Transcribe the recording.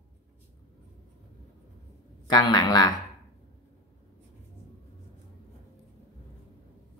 Cân nặng là.